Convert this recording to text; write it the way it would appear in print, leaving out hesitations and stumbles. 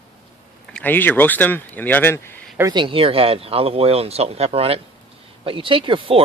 I usually roast them in the oven. Everything here had olive oil and salt and pepper on it. But you take your fork.